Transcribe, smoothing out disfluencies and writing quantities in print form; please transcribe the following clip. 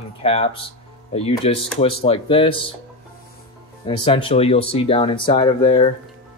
Caps that you just twist like this, and essentially you'll see down inside of there.